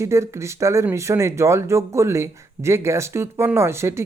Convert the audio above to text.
অ্যাসিডের ক্রিস্টালের মিশ্রণে জল যোগ করলে যে গ্যাসটি উৎপন্ন হয় সেটি।